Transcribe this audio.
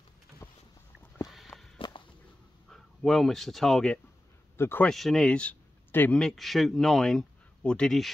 Well, Mr. Target, the question is, did Mick shoot 9 or did he